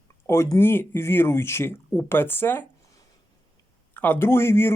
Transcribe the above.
Одні віруючі УПЦ, а другі віруючі.